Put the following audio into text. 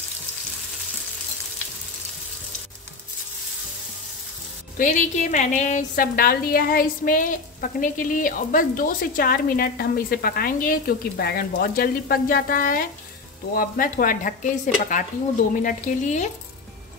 तो ये देखिए मैंने सब डाल दिया है इसमें पकने के लिए और बस 2 से 4 मिनट हम इसे पकाएंगे क्योंकि बैगन बहुत जल्दी पक जाता है। तो अब मैं थोड़ा ढक के इसे पकाती हूँ 2 मिनट के लिए।